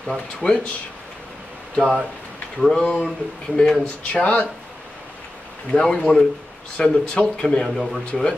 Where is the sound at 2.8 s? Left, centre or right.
Left.